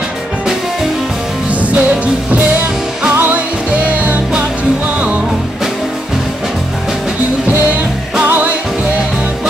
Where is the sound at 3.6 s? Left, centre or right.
Right.